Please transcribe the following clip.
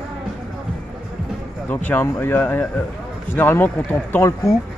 Donc généralement quand on tend le cou,